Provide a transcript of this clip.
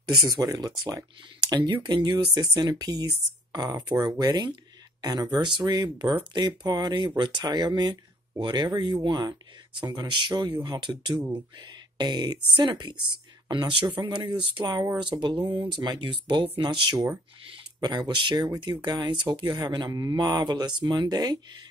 This is what it looks like. And you can use this centerpiece for a wedding, anniversary, birthday party, retirement, whatever you want. So I'm going to show you how to do a centerpiece. I'm not sure if I'm going to use flowers or balloons. I might use both, not sure. But I will share with you guys. Hope you're having a marvelous Monday.